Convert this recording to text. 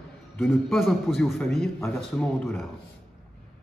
De ne pas imposer aux familles un versement en dollars.